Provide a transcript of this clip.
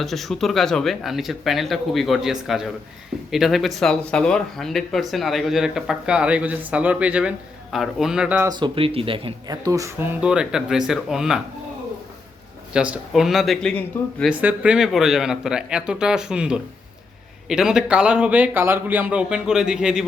হচ্ছে সুতোর কাজ হবে, আর নিচের প্যানেলটা খুবই গর্জিয়াস কাজ হবে। এটা থাকবে সালোয়ার 100% 2.5 গজের একটা পাক্কা 2.5 গজের সালোয়ার পেয়ে যাবেন। আর ওড়নাটা সো প্রিটি, দেখেন এত সুন্দর একটা ড্রেসের ওড়না। জাস্ট ওড়না দেখলে কিন্তু ড্রেসের প্রেমে পড়ে যাবেন আপনারা, এতটা সুন্দর। এটার মধ্যে কালার হবে, কালারগুলি আমরা ওপেন করে দেখিয়ে দিব।